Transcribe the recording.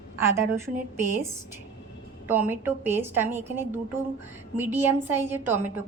আদা রসুনের paste, tomato paste. আমি এখানে দুটো মিডিয়াম সাইজের টমেটো।